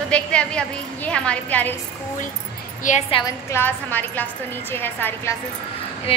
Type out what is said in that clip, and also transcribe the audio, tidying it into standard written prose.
तो देखते हैं अभी अभी ये हमारे प्यारे स्कूल, ये है 7th class, हमारी क्लास तो नीचे है सारी क्लासेस।